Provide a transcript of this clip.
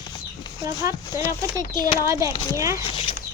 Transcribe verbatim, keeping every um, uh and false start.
เราพับแล้วเราก็จะเจอรอยแบบนี้นะ